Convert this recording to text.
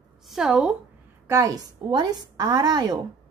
So, guys, what is 알아요?